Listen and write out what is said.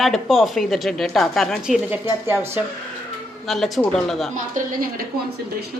അടുപ്പ് ഓഫ് ചെയ്തിട്ടുണ്ട് കേട്ടോ, കാരണം ചീനച്ചട്ടി അത്യാവശ്യം നല്ല ചൂടുള്ളതാണ്. മാത്രമല്ല ഞങ്ങളുടെ കോൺസെൻട്രേഷൻ.